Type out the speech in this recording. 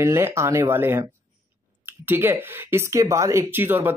मिलने आने वाले हैं। ठीक है, इसके बाद एक चीज और।